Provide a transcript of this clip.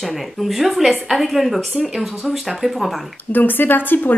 Chanel. Donc je vous laisse avec l'unboxing et on se retrouve juste après pour en parler. Donc c'est parti pour